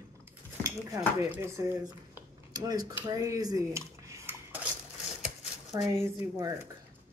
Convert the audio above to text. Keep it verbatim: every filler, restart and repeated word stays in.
Look how big this is. That is crazy. Crazy work.